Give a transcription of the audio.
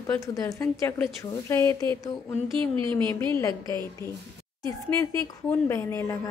पर सुदर्शन चक्र छोड़ रहे थे तो उनकी उंगली में भी लग गई थी, जिसमें से खून बहने लगा।